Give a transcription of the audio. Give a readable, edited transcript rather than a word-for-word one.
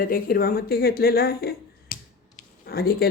एक हिरवा मोती घेतलेला आहे. आधी.